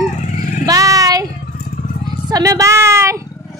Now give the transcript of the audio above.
Bye Soumya, bye.